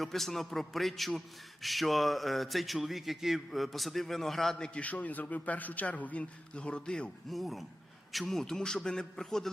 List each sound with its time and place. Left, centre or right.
0.0 s speech: centre